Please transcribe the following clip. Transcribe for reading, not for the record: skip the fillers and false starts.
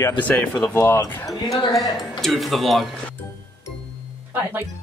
You have to say for the vlog? I need another hand. Do it for the vlog. But like.